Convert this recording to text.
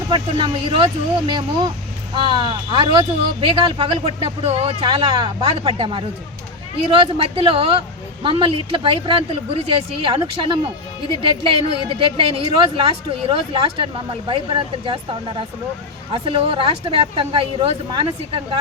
పడుతున్నాము. ఈరోజు మేము ఆ రోజు బీగాలు పగలగొట్టినప్పుడు చాలా బాధపడ్డాము. ఆ రోజు ఈరోజు మధ్యలో మమ్మల్ని ఇట్లా భయభ్రాంతులు గురి చేసి అనుక్షణము ఇది డెడ్ లైను, ఇది డెడ్ లైన్, ఈ రోజు లాస్ట్, ఈ రోజు లాస్ట్ అని మమ్మల్ని భయభ్రాంతులు చేస్తూ ఉన్నారు. అసలు రాష్ట్ర వ్యాప్తంగా ఈరోజు మానసికంగా.